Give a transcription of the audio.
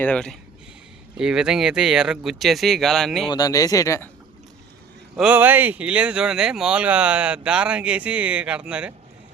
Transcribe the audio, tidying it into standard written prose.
ఇదొకటి. ఈ విధంగా అయితే ఎర్ర గుచ్చేసి గాలాన్ని దాంట్లో వేసేయటమే. ఓ భాయ్, ఇలేదు చూడండి, మామూలుగా దారానికి వేసి కడుతున్నారు.